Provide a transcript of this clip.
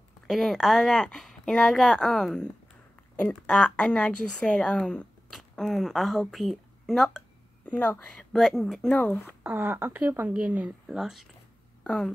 And then I just said, I hope he, no, but no, I keep on getting lost.